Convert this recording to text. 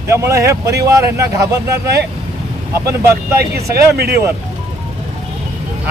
त्यामुळे हे परिवार यांना घाबरणार नाही. आपण बघताय की सगळ्या मीडियावर.